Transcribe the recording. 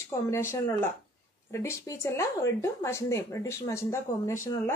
കോമ്പിനേഷനിലുള്ള reddish peach അല്ല, റെഡും മജന്തയും, reddish magenta കോമ്പിനേഷനിലുള്ള.